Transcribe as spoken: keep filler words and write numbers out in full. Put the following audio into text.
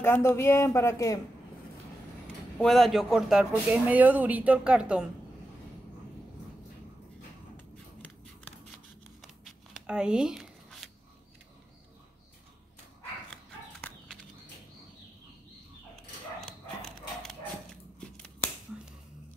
Bien para que pueda yo cortar, porque es medio durito el cartón. Ahí.